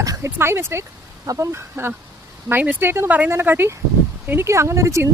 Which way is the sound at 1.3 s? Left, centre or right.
Right.